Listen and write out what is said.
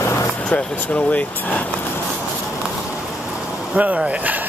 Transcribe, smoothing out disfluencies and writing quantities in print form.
Traffic's gonna wait. Alright.